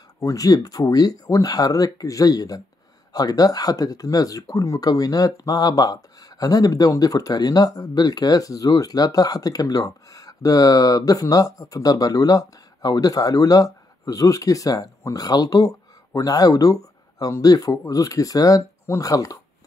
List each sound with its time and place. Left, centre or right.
0.2 s speech: left